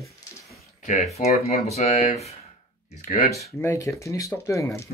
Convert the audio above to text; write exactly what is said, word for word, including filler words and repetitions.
Okay, four up invulnerable save. He's good. You make it. Can you stop doing that?